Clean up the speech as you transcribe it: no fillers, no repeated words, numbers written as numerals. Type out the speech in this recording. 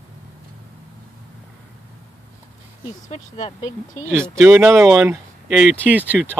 You switched to that big T. Just do another one. Yeah, your tee's too tall.